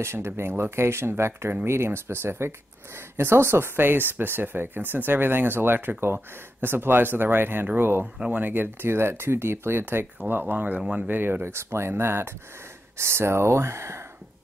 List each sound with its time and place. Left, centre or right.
0.0 s speech: right
8.0 s speech: right
10.8 s speech: centre
11.1 s speech: right
11.4 s speech: right